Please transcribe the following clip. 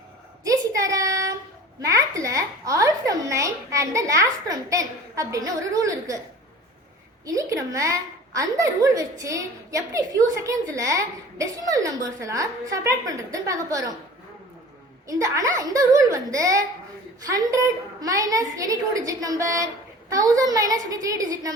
Jai Sitaram. மேத்தில் all from 9 and the last from 10 அப்படின்னு ஒரு rule இருக்கு. இன்னைக்கு நம்ம அந்த ரூல் வச்சு எப்படி ஃபியூ செகண்ட்ஸில் டெசிமல் நம்பர்ஸ் எல்லாம் சப்ராக்ட் பண்ணுறதுன்னு பார்க்க போகிறோம். ஆனால் இந்த ரூல் வந்து 100 minus any two digit number, 1000 minus any three digit number.